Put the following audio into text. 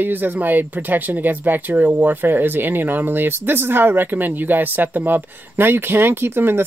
I use as my protection against bacterial warfare is the Indian almond leaves. This is how I recommend you guys set them up. Now you can keep them in the